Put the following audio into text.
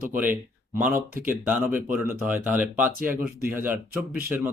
করে মানব থেকে দানবে পরিণত হয়, তাহলে 5ই আগস্ট 2024-এর মতো।